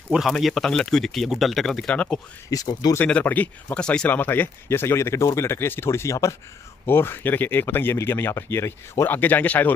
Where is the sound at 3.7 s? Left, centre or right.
Centre; by 6.3 s left.